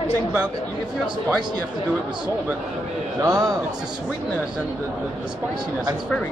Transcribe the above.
Think about if you have spicy, you have to do it with salt, but no, it's the sweetness and the spiciness. It's very.